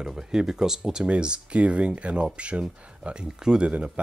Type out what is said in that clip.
Over here, because Ultimae is giving an option included in a